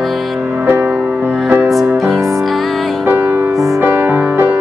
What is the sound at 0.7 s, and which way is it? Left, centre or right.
Music, right.